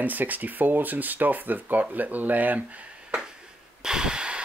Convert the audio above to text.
N64s and stuff. They've got little